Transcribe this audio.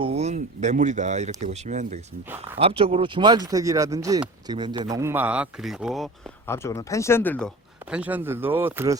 좋은 매물이다, 이렇게 보시면 되겠습니다. 앞쪽으로 주말주택이라든지 지금 현재 농막, 그리고 앞쪽으로는 펜션들도 들어.